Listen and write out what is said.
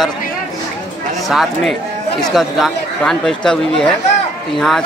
साथ में इसका प्राण प्रतिष्ठा हुई है। तो यहाँ।